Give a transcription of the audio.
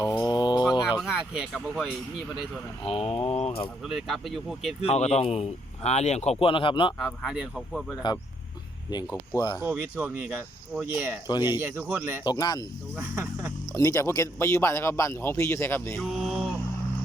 โอ้ พังงา ครับ พังงาแขกกับบ่ค่อยมีบ่ได้ส่วนนั้น อ๋อครับ ครับก็เลยกลับไปอยู่ภูเก็ตคือ เราก็ต้องหาเลี้ยงครอบครัวเนาะครับเนาะ ครับหาเลี้ยงครอบครัวไปแล้ว ครับ เลี้ยงครอบครัว โควิดช่วงนี้ก็โอ้แย่ ช่วงนี้ แย่ทุกคนแหละ ตกงาน ตกงาน นี่จากภูเก็ตไปอยู่บ้านนะครับบ้านของพี่อยู่ไสครับนี่ อยู่